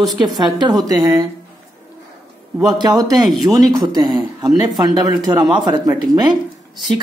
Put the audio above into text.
उसके फैक्टर होते हैं वह क्या होते हैं, यूनिक होते हैं। हमने fundamental theorem of arithmetic में सीखा।